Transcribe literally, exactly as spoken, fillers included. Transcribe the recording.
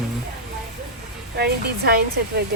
आणि डिझाईन्स आहेत वेगळे.